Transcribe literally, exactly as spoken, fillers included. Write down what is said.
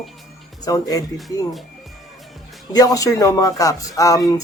Sound editing. Hindi ako sure, no, mga caps. Um,